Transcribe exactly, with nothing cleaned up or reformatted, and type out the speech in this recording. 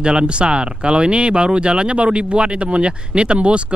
Jalan besar. Kalau ini baru jalannya baru dibuat nih teman ya. Ini tembus ke